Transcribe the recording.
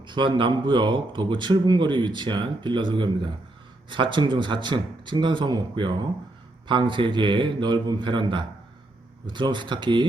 주안 남부역 도보 7분 거리 위치한 빌라 소개합니다. 4층 중 4층, 층간소음 없고요. 방 3개, 넓은 베란다, 드럼 세탁기.